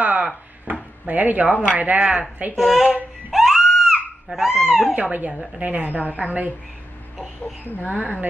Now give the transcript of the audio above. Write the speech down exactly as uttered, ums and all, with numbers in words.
Bẻ cái vỏ ngoài ra, thấy chưa? Rồi đó, rồi nó bún cho bây giờ. Đây nè, rồi ăn đi. Đó, ăn đi.